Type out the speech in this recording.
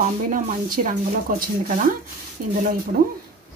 Bambino మంచి రంగులోకి వచ్చింది కదా, ఇందులో ఇప్పుడు